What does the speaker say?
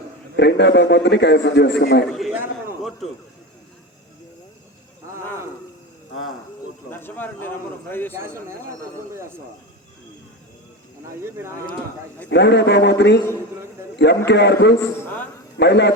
రెండో బహుమతిని కైవసం చేసుకున్నాయి. మూడో బహుమతిని ఎంకేఆర్ బుల్స్ మహిళా.